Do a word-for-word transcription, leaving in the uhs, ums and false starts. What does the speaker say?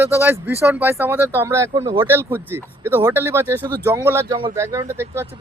তো গাইস ভীষণ পাইছে আমাদের, তো আমরা এখন হোটেল খুঁজছি, কিন্তু হোটেলই পাচ্ছি শুধু জঙ্গল আর জঙ্গল। ব্যাকগ্রাউন্ডে দেখতে পাচ্ছি।